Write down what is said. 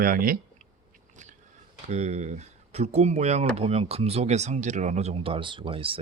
모양이 그 불꽃 모양을 보면 금속의 성질을 어느 정도 알 수가 있어요.